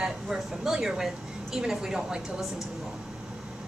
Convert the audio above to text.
We're familiar with, even if we don't like to listen to them all.